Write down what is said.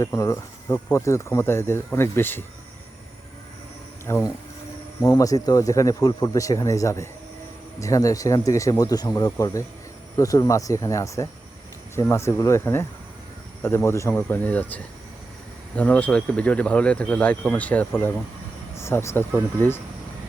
কোনো রোগ প্রতিরোধ ক্ষমতা এদের অনেক বেশি। এবং মৌমাছি তো যেখানে ফুল ফুটবে সেখানেই যাবে, সেখান থেকে সে মধু সংগ্রহ করবে। প্রচুর মাছি এখানে আছে, সেই মাছিগুলো এখানে তাদের মধু সংগ্রহ করে নিয়ে যাচ্ছে। ধন্যবাদ সবাইকে। ভিডিওটি ভালো লেগে থাকলে like, comment, share, follow এবং সাবস্ক্রাইব করুন প্লিজ।